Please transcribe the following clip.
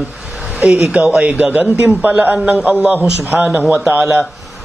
Ikaw ay gagantimpalaan ng Allah subhanahu wa ta'ala.